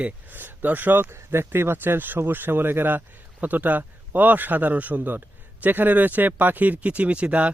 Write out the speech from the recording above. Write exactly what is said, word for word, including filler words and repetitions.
দর্শক, দেখতেই পাচ্ছেন সবুজ শ্যামলে ঘেরা কতটা অসাধারণ সুন্দর, যেখানে রয়েছে পাখির কিচিমিচি ডাক।